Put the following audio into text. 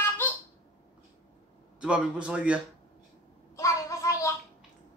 Coba Habib lagi ya. Coba Habib lagi ya.